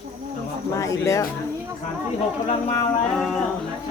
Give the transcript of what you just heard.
มาอีกแล้ว คันที่ 6กำลังมาแล้ว